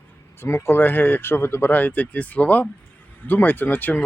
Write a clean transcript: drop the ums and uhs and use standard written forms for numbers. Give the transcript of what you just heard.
Тому, колеги, якщо ви добираєте якісь слова, думайте, над чим.